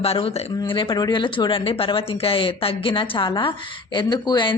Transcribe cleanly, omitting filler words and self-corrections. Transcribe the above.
బరువు రేపటి వీడియోలో చూడండి, బరువు ఇంకా తగ్గిన చాలా. ఎందుకు?